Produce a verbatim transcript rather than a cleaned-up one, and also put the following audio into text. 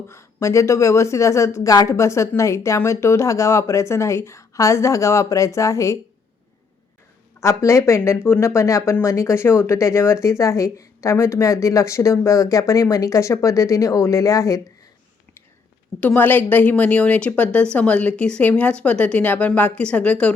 म्हणजे तो व्यवस्थित असं गाठ बसत नाही, त्यामुळे तो धागा वापरायचा नाही, हाच धागा वापरायचा आहे. आपलं हे पेंडंट पूर्णपणे आपण मणी कसे होतो त्याच्यावरतीच आहे, त्यामुळे तुम्ही अगदी लक्ष देऊन बघा की आपण हे मणी कशा पद्धतीने ओवलेले आहेत. तुम्हाला एकदा ही मणी ओवण्याची पद्धत समजली की सेम ह्याच पद्धतीने आपण बाकी सगळे करू.